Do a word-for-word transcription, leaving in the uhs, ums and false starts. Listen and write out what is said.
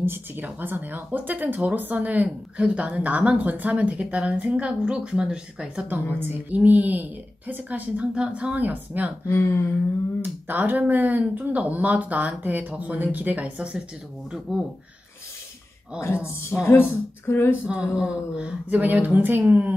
임시직이라고 하잖아요. 어쨌든 저로서는 그래도 나는 나만 건사하면 되겠다라는 생각으로 그만둘 수가 있었던 음. 거지. 이미 퇴직하신 상태, 상황이었으면 음. 나름은 좀 더 엄마도 나한테 더 거는 음. 기대가 있었을지도 모르고. 어, 그렇지. 어, 그럴 수, 그럴 수도. 어, 어. 이제 왜냐면 음. 동생.